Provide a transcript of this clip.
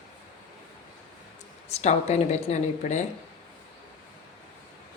Stove పైన పెట్టినాను ఇప్పుడే.